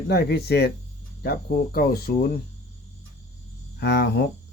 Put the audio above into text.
น้อยพิเศษจับคู่90 56